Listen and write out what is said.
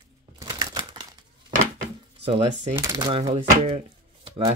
So let's see, Divine Holy Spirit. Last.